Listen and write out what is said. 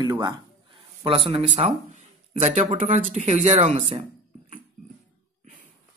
মিলোৱা। ব'লাচোন আমি চাওঁ। জাতীয় পতাকাৰ যিটো সেউজীয়া ৰং আছে।